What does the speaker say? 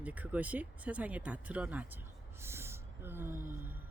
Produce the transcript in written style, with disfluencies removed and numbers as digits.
이제 그것이 세상에 다 드러나죠.